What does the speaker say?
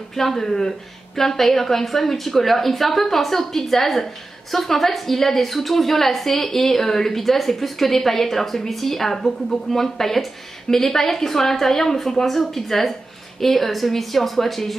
Plein de paillettes encore une fois multicolores. Il me fait un peu penser aux pizzas, sauf qu'en fait il a des sous-tons violacés et le pizza c'est plus que des paillettes, alors que celui-ci a beaucoup beaucoup moins de paillettes. Mais les paillettes qui sont à l'intérieur me font penser aux pizzas. Et celui-ci en swatch est